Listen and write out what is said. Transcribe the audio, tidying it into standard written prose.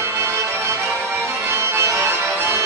(no speech)